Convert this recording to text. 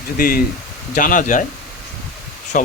যদি জানা যায়।